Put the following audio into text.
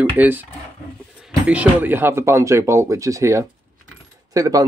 Is be sure that you have the banjo bolt, which is here. Take the